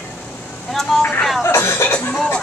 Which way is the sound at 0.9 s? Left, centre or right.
Centre.